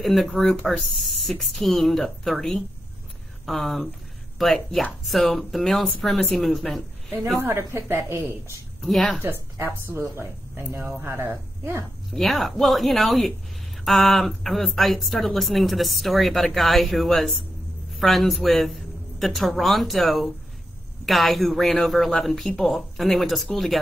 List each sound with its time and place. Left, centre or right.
0.0 s speech: centre
7.3 s speech: right
8.8 s speech: centre
9.2 s a woman's voice: right
12.1 s a woman's voice: centre